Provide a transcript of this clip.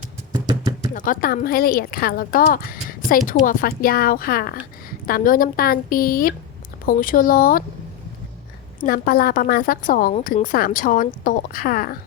แล้วก็ตำให้ละเอียดค่ะ แล้วก็ใส่ถั่วฝักยาวค่ะ ตามด้วยน้ำตาลปี๊บ ผงชูรส น้ำปลาร้าประมาณสัก 2-3 ช้อนโต๊ะค่ะ